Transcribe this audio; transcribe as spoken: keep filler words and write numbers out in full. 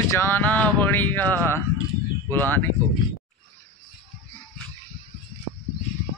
जाना पड़ेगा बुलाने को।